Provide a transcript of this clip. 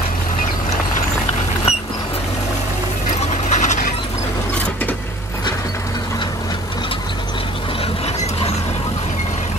(no speech)